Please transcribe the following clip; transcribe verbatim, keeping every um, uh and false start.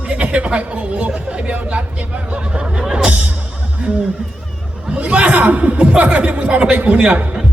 เอไปโอ้โหไอเบลรัดเจ็บมากเลย มึงบ้ามึงบ้าเนี่ยมึงทำอะไรกูเนี่ย